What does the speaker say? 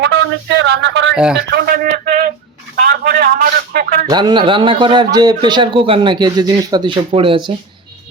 Motor নিচ্ছে, রান্না করার ইন্ডাকশনটা নিয়েছে, তারপরে আমাদের রান্না করার যে প্রেসার কুকার নাকি, যে জিনিসপাতি সব পড়ে আছে।